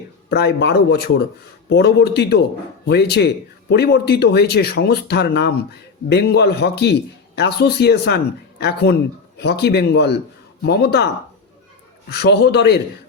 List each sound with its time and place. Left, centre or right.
0.3 s speech: left
12.1 s speech: left